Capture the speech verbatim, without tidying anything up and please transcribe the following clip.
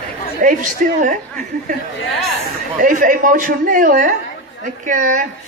Even stil, hè? Even emotioneel, hè? Ik, uh...